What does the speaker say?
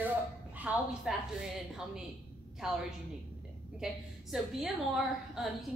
How we factor in how many calories you need in a day. Okay, so BMR, you can